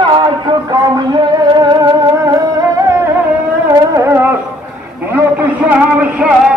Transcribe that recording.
چھُ کم یوٚت شہنشاہ۔